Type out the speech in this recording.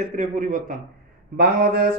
ক্ষেত্রে পরিবর্তন। বাংলাদেশ।